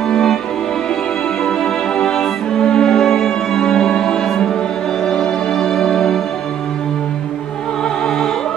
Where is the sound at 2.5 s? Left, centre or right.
Centre.